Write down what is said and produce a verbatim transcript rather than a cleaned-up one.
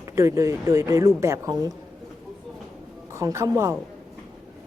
โดยโดยโดยโดยรูปแบบของของคำเว้า